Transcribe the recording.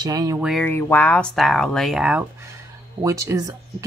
January Wyldstyle layout, which is